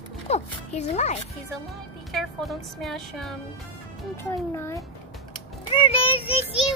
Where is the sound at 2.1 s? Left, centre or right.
Centre.